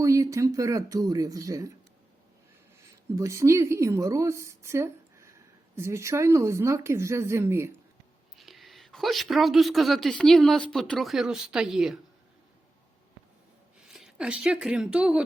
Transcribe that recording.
Температури вже. Бо сніг і мороз – це, звичайно, ознаки вже зими. Хоч, правду сказати, сніг у нас потрохи розтає. А ще, крім того,